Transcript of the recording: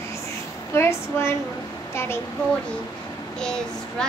First one that I'm holding is